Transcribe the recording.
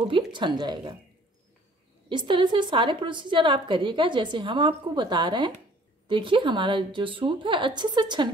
वो भी छन जाएगा। इस तरह से सारे प्रोसीजर आप करिएगा जैसे हम आपको बता रहे हैं। देखिए हमारा जो सूप है अच्छे से छन।